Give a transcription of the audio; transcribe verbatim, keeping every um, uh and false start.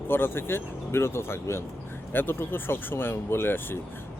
করা থেকে বিরত থাকবেন। এতটুকু সবসময় আমি বলে আসি।